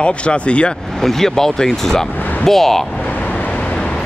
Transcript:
Hauptstraße hier und hier baut er ihn zusammen. Boah!